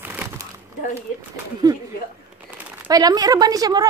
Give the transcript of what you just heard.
Diet. Ay, lami ra ba ni siya mura?